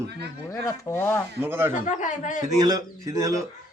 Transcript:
বইয়েরা থোয়া। মোর কথা শোন, সেদিন হলো।